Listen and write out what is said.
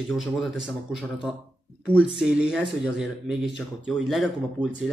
Gyorsan oda teszem a kosarat a pult széléhez, hogy azért mégiscsak ott jó, így lerakom a pult széléhez.